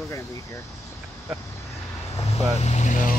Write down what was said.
We're going to be here. But, you know,